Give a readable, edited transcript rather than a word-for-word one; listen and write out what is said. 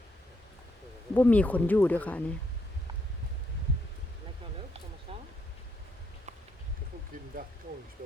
บ่มีคนอยู่เด้อค่ะนี่ Lijkt wel leuk, zo massaal. Ik heb ook hier een dag.